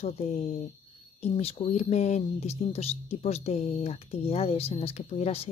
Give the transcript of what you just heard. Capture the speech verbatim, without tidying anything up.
De inmiscuirme en distintos tipos de actividades en las que pudiera ser.